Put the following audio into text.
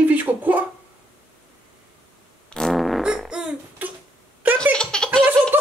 Fez cocô? Ela soltou.